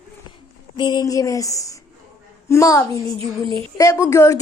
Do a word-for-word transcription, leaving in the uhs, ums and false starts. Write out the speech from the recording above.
Birincimiz Mavili Cuguli. Ve bu gördüğünüz